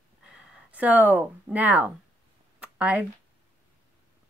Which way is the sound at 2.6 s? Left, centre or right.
Right.